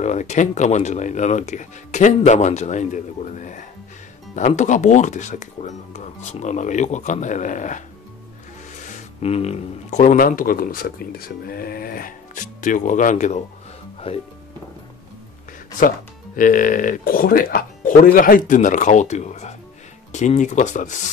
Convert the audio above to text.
れはね、ケンカマンじゃない、なんだっけ、ケンダマンじゃないんだよね、これね。なんとかボールでしたっけ、これ。なんか、そんな、なんかよくわかんないよね。うん、これもなんとか君の作品ですよね。ちょっとよくわからんけど、はい。さあ、これが入ってんなら買おうということで、筋肉バスターです。